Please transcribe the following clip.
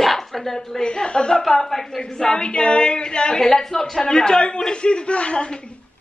Definitely the perfect example. There we go. There we Okay, let's not turn around. You don't want to see the bag.